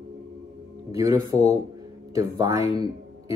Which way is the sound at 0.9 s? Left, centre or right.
Centre.